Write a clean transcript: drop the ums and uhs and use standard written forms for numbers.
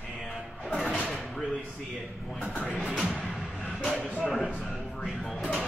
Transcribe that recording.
And here you can really see it going crazy. I just started some Wolverine molting.